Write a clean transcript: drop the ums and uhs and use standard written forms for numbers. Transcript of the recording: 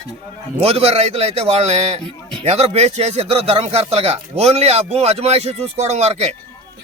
మోదుబరి రైతులు అయితే వాళ్ళని ఎదరు బేస్ చేసి ఇద్దరు ధర్మకర్తలుగా ఓన్లీ ఆ భూమి అజమాయిషి చూసుకోవడం వరకే.